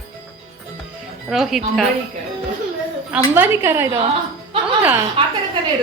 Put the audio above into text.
Rohit car, Ambani ಕಾರ ಇದು, ಹೌದಾ? ಆ ಥರ ತಾನೇ.